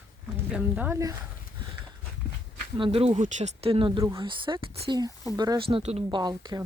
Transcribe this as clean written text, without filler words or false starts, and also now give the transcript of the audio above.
Ми йдемо далі. На другу частину другої секції. Обережно, тут балки.